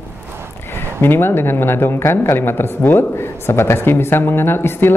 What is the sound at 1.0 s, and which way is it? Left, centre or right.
Speech, left.